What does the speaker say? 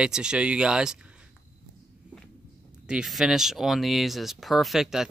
To show you guys, the finish on these is perfect. I